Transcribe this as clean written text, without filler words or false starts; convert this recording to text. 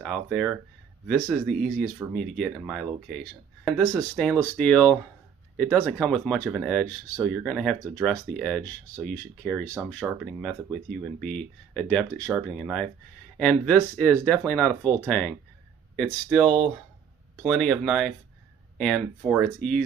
Out there. This is the easiest for me to get in my location. And this is stainless steel. It doesn't come with much of an edge, so you're going to have to dress the edge. So you should carry some sharpening method with you and be adept at sharpening a knife. And this is definitely not a full tang. It's still plenty of knife, and for its ease